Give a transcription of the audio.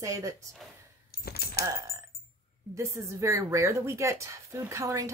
Say that this is very rare that we get food coloring.